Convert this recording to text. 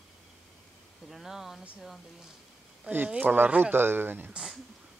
Pero no sé de dónde viene. Y por la ruta debe venir.